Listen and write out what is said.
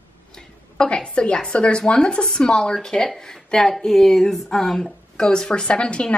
Okay, so yeah, so there's one that's a smaller kit that is goes for $17.99.